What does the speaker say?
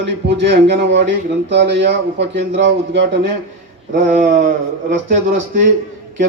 ಪೂಜೆ, ಅಂಗನವಾಡಿ, ಗ್ರಂಥಾಲಯ ಉಪಕೇಂದ್ರ ಉದ್ಘಾಟನೆ, ರಸ್ತೆ ದುರಸ್ತಿ.